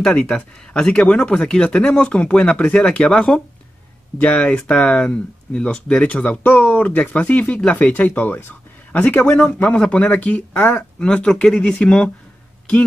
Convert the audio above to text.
Pintaditas. Así que bueno, pues aquí las tenemos, como pueden apreciar aquí abajo. Ya están los derechos de autor, Jakks Pacific, la fecha y todo eso. Así que bueno, vamos a poner aquí a nuestro queridísimo King.